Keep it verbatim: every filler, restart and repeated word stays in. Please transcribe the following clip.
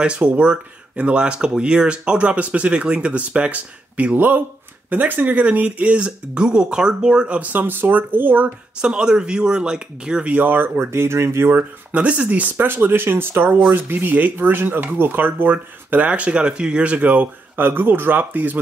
Will work in the last couple years. I'll drop a specific link to the specs below. The next thing you're gonna need is Google Cardboard of some sort or some other viewer like Gear V R or Daydream Viewer. Now this is the special edition Star Wars B B eight version of Google Cardboard that I actually got a few years ago. Uh, Google dropped these when